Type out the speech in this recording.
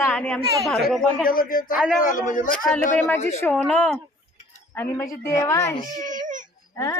आणि आमचा भार्गव बघा. आलो आलो बाई, माझी सोनं आणि माझी देवांश. हा?